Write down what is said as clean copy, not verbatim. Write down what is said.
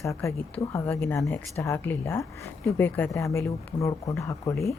ಸಾಕಾಗಿತ್ತು, ಹಾಗಾಗಿ ನಾನು ಎಕ್ಸ್ಟ್ರಾ ಹಾಕಲಿಲ್ಲ. ನೀವು ಬೇಕಾದರೆ ಆಮೇಲೆ ಉಪ್ಪು ನೋಡಿಕೊಂಡು ಹಾಕ್ಕೊಳ್ಳಿ.